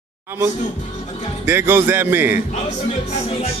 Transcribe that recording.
Mama, there goes that man.